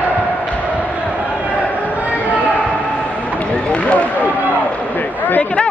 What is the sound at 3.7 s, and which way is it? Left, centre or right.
Run, left.